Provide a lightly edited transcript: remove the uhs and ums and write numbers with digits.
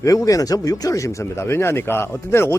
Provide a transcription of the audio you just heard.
외국에는 전부 6조를 심습니다. 왜냐하니까 어떤 데는